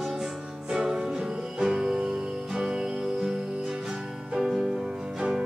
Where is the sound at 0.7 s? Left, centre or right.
Centre.